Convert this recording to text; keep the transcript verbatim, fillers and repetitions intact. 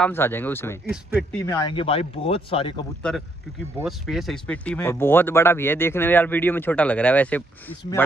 आराम से आ जाएंगे उसमें। इस पेटी में आएंगे भाई बहुत सारे कबूतर, क्योंकि बहुत स्पेस है इस पेटी में। और बहुत बड़ा भी है देखने में यार, वीडियो में छोटा लग रहा है वैसे। इसमें।